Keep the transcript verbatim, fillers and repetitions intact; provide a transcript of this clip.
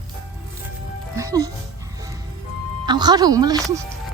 เอาเข้าถุงมาเลย